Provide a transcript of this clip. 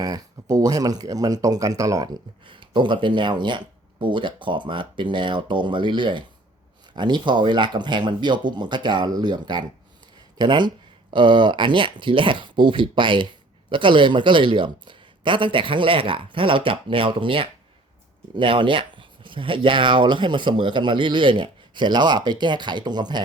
ปูให้มันตรงกันตลอด ตรงกันเป็นแนวอย่างเงี้ย ปูจากขอบมาเป็นแนวตรงมาเรื่อยๆ อันนี้พอเวลากำแพงมันเบี้ยวปุ๊บมันก็จะเหลื่อมกัน ฉะนั้น อันเนี้ยทีแรกปูผิดไป แล้วก็เลยมันก็เลยเหลื่อมถ้าตั้งแต่ครั้งแรกอ่ะ ถ้าเราจับแนวตรงเนี้ย แนวเนี้ย ให้ยาวแล้วให้มันเสมอกันมาเรื่อยๆเนี่ย เสร็จแล้วอ่ะไปแก้ไขตรงกำแพง